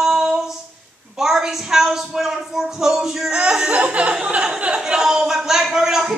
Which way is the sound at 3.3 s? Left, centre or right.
Right.